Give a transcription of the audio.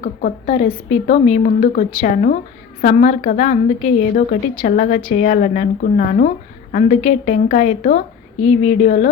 ఒక కొత్త రెసిపీతో మీ ముందుకు వచ్చాను. సమ్మర్ కదా, అందుకే ఏదో ఒకటి చల్లగా చేయాలని అనుకున్నాను. అందుకే టెంకాయతో ఈ వీడియోలో.